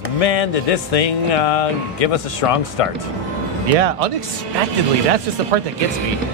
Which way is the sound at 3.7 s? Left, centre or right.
Right.